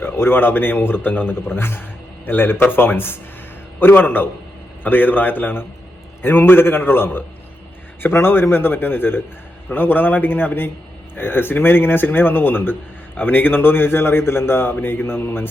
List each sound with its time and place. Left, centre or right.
0.0 s a man's voice: left